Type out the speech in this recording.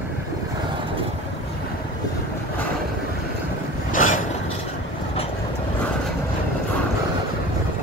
(no speech)